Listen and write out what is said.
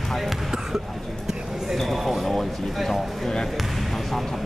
即係 follow 我哋自己多，跟住咧有30。